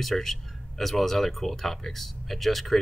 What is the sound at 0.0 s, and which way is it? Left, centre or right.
Speech, centre.